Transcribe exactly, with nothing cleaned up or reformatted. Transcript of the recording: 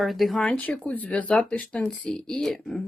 Кардиганчику зв'язати штанці. І